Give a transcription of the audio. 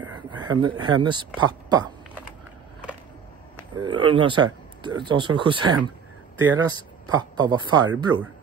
Hennes pappa. Så här, de som skjutsade hem, deras pappa var farbror.